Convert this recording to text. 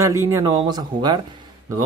Línea no vamos a jugar. Nos